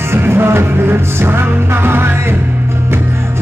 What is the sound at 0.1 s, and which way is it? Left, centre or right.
Music, right.